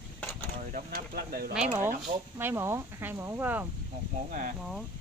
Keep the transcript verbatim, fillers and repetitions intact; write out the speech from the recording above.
Rồi đóng nắp lắc đều. Mấy muỗng? Mấy muỗng? Hai muỗng phải không? Một muỗng à. Một muỗng.